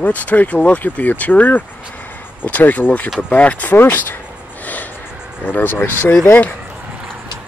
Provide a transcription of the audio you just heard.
Let's take a look at the interior. We'll take a look at the back first. And as I say that,